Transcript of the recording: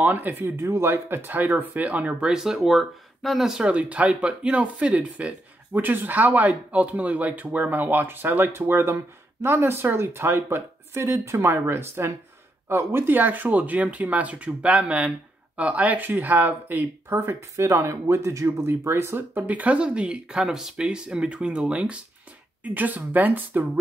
On if you do like a tighter fit on your bracelet, or not necessarily tight, but you know, fitted fit, which is how I ultimately like to wear my watches. I like to wear them not necessarily tight, but fitted to my wrist. And with the actual GMT Master II Batman, I actually have a perfect fit on it with the Jubilee bracelet, but because of the kind of space in between the links, it just vents the